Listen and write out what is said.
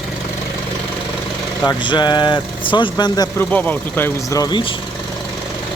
Także coś będę próbował tutaj uzdrowić.